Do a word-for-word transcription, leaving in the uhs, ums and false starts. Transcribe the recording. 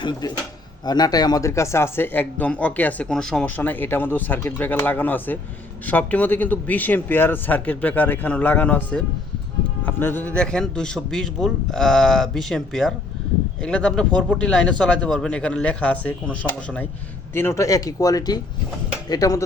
নাটাই আমাদের কাছে আছে, একদম ওকে আছে, কোনো সমস্যা নাই। এটার মধ্যেও সার্কিট ব্রেকার লাগানো আছে। সবটির মধ্যে কিন্তু বিশ ampere circuit breaker এখানেও লাগানো আছে। আপনি যদি দেখেন দুইশো বিশ ভোল্ট বিশ এম্পিয়ার, এগুলোতে আপনি ফোর ফোরটি লাইনে চালাতে পারবেন, এখানে লেখা আছে, কোনো সমস্যা নাই। তিনোটা একই কোয়ালিটি। এটার মধ্যে।